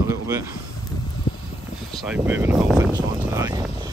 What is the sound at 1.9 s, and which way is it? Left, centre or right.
Vehicle, centre.